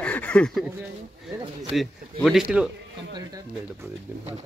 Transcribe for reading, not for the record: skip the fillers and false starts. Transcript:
हो गया ये। वो डिस्टिल कंपैरेटर। नहीं, डब्बा दे।